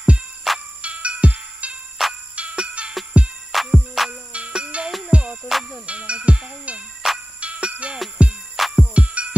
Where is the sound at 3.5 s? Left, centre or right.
Centre.